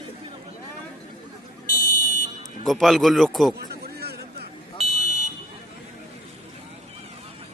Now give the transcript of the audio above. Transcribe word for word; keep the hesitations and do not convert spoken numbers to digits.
গোপাল গোলরক্ষক।